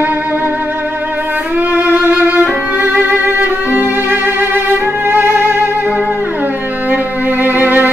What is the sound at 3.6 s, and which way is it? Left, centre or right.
Music, right.